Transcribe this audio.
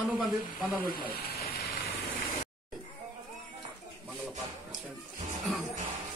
Mandal party president.